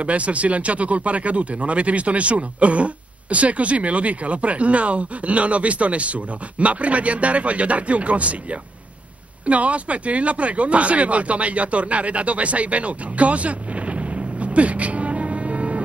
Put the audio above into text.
Essersi lanciato col paracadute, non avete visto nessuno? Se è così me lo dica, la prego. No, non ho visto nessuno. Ma prima di andare voglio darti un consiglio. No, aspetti, la prego, non se ne vada. Molto meglio a tornare da dove sei venuto. Cosa? Ma perché?